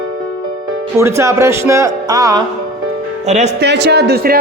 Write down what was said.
पुढचा प्रश्न आ, रस्त्याच्या दुसऱ्या.